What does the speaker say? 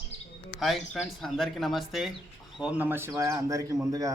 Hi friends, అందరికీ నమస్తే. ఓం నమ శివాయ. అందరికీ ముందుగా.